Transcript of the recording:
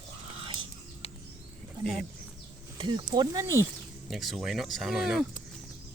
ขนาดถืกฝนนะนี่ ยังสวยเนาะสาวน้อยเนาะ